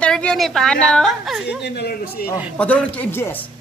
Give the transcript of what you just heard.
Interview ni paano? CNN na lang, CNN. Oh, padulong kay MGS.